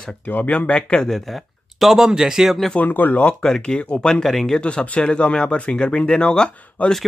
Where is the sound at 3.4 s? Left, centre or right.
Centre.